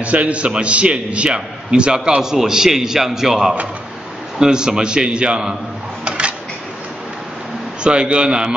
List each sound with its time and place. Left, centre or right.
0.0 s a man's voice: right
6.0 s a sound: right
7.8 s a man's voice: centre